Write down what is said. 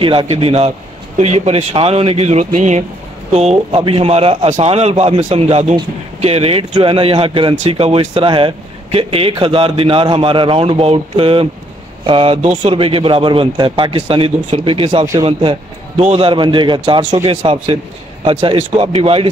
इराकी दीनार। तो ये परेशान होने की ज़रूरत नहीं है। तो अभी हमारा आसान अल्फाज में समझा दूँ कि रेट जो है ना यहाँ करेंसी का वो इस तरह है कि 1000 दिनार हमारा राउंड अबाउट 200 रुपये के बराबर बनता है, पाकिस्तानी 200 रुपये के हिसाब से बनता है, 2000 बन जाएगा 400 के हिसाब से। अच्छा, इसको आप डिवाइड।